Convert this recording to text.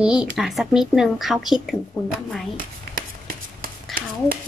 อ่ะสักนิดนึงเขาคิดถึงคุณบ้างไหม เขา